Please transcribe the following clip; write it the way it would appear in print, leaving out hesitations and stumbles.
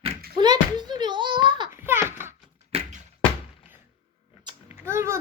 Bu ne düz duruyor. Oha. Dur.